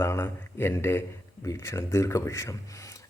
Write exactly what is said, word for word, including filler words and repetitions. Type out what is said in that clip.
അതാണ് എന്റെ വീക്ഷണം, ദീർഘവീക്ഷണം.